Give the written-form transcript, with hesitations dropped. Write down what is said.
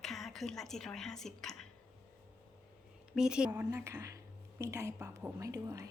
ค่ะคืนละ750ค่ะ มีที่ร้อนนะคะ มีไดร์เป่าผมให้ด้วย